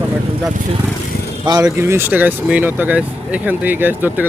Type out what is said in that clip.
আমরা এখন যাচ্ছি। আর ব্রিজটা গাইস মেইন হতো গাইস, এখান থেকে গাইস ধরতে গেলে।